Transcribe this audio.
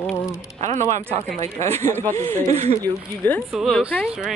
I don't know why I'm talking like that. I was about to say, you good? It's a little strange.